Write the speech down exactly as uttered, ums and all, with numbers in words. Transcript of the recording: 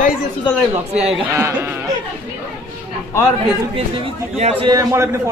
Guys, ये सुजल राई vlogs पे आएगा और फेसबुक पेज पे भी। यहाँ चाहिँ मलाई पनि।